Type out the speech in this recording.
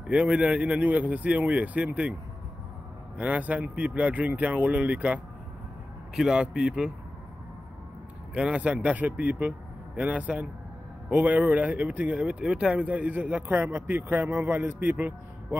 Yeah, we in the New York, it's the same way, same thing. You understand? People are drinking and holding liquor, kill off people. You understand? Dash at people. You understand? Over the road, everything, every time is a crime, a peak crime and violence, people.